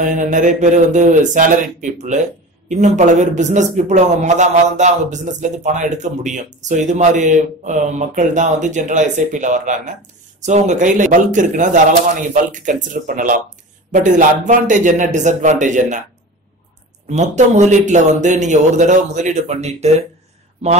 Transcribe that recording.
நிறைய பேர் வந்து சேலரி பீப்புள், இன்னும் பல பேர் பிஸ்னஸ் பீப்புள். அவங்க மாதம் மாதம் தான் அவங்க பிஸ்னஸ்லேருந்து பணம் எடுக்க முடியும். ஸோ இது மாதிரி மக்கள் தான் வந்து ஜென்ரலாக எஸ்ஐபியில் வர்றாங்க. ஸோ உங்கள் கையில் பல்க் இருக்குன்னா தாராளமாக நீங்கள் பல்க் கன்சிடர் பண்ணலாம். பட் இதில் அட்வான்டேஜ் என்ன, டிஸ்அட்வான்டேஜ் என்ன? மொத்த முதலீட்டில் வந்து நீங்கள் ஒரு தடவை முதலீடு பண்ணிட்டு